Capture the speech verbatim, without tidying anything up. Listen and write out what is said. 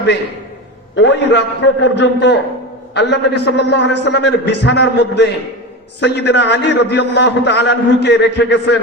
ওই রাত্র পর্যন্ত আল্লাহ নবী সাল্লাল্লাহু আলাইহি সাল্লামের বিছানার মধ্যে সাইয়্যিদিনা আলী রাদিয়াল্লাহু তাআলা আনহুকে রেখে গেছেন।